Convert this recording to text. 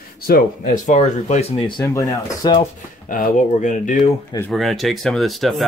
So as far as replacing the assembly now itself, what we're going to do is we're going to take some of this stuff out.